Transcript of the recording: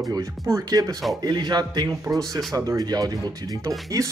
hoje. Porque, pessoal, ele já tem um processador de áudio embutido. Então isso